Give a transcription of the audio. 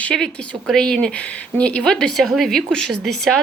Ще в якійсь Україні, і ви досягли віку 60.